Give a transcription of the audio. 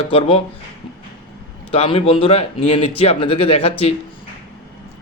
করব। তো আমি বন্ধুরা নিয়ে নিচ্ছি, আপনাদেরকে দেখাচ্ছি।